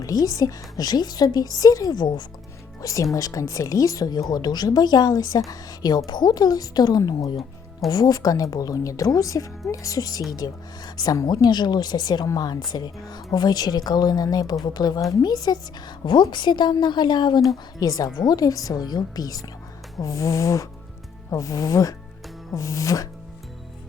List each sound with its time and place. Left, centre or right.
0.0 s a woman's voice: left
2.0 s a woman's voice: left
2.8 s a sound: left
3.2 s a woman's voice: left
6.1 s a woman's voice: left
10.3 s speech: left
12.7 s speech: left
16.3 s a woman's voice: left
17.7 s a woman's voice: left
20.0 s a sound: left
21.2 s a woman's voice: left
22.5 s a sound: left